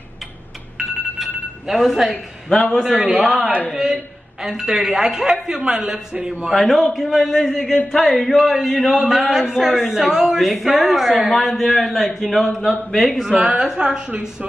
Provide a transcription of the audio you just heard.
That was like That was a lot. 130. I can't feel my lips anymore. I know, because my lips get tired. You are, you know, they are more like bigger. So mine, they are like, you know, not big. So my lips are actually sore.